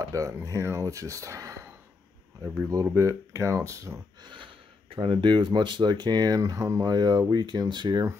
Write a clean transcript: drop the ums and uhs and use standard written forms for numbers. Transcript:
Done. You know, it's just every little bit counts. So, trying to do as much as I can on my weekends here.